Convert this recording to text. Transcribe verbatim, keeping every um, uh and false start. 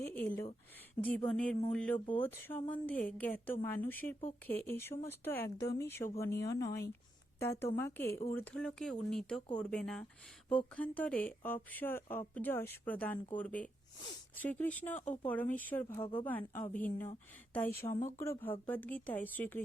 এলো। জীবনের মূল্যবোধ সম্বন্ধে জ্ঞাত মানুষের পক্ষে এ সমস্ত একদমই শোভনীয় নয়। তা তোমাকে ঊর্ধ্বলোকে উন্নীত করবে না, পক্ষান্তরে অপসর অপযশ প্রদান করবে। শ্রীকৃষ্ণ ও পরমেশ্বর ভগবান অভিন্ন। তাই সমগ্র ভগবদ্গীতায় শ্রীকৃষ্ণ।